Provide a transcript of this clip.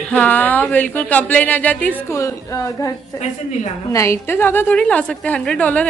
हाँ बिल्कुल, कंप्लेन आ जाती स्कूल घर से। पैसे नहीं लाना। नहीं, इतने ज्यादा थोड़ी ला सकते, $100।